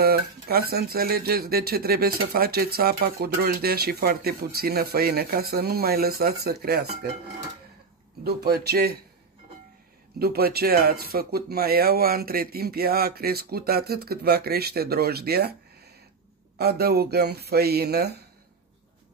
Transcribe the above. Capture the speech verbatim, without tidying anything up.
Ca să înțelegeți de ce trebuie să faceți apa cu drojdia și foarte puțină făină, ca să nu mai lăsați să crească. După ce, după ce ați făcut maiaua, între timp ea a crescut atât cât va crește drojdia. Adăugăm făină.